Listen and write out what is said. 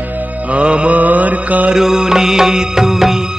আমার কারণে তুমি।